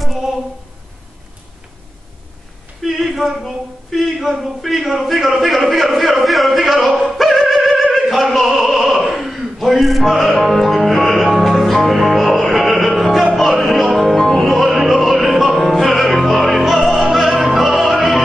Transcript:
Figaro, Figaro, Figaro, Figaro, Figaro, Figaro, Figaro, Figaro, Figaro, Figaro. Ahimè, che voglio, voglio, voglio, per carità, per carità.